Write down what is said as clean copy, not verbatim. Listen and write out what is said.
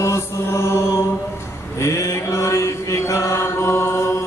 Te glorificamos.